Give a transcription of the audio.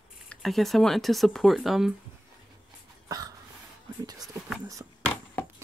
I guess I wanted to support them. Ugh, let me just open this up.